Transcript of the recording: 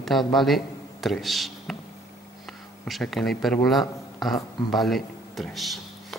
Mitad vale 3, ¿no? O sea que en la hipérbola A vale 3.